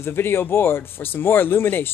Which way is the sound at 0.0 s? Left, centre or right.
Left.